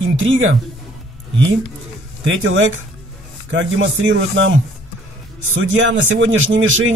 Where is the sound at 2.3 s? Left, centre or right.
Right.